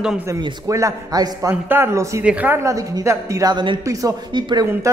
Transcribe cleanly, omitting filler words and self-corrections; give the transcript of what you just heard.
De mi escuela a espantarlos y dejar la dignidad tirada en el piso y preguntar.